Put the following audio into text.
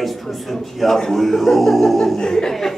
Tout ce diabolo.